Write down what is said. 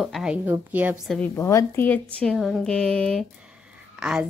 I hope कि आप सभी बहुत ही अच्छे होंगे। आज।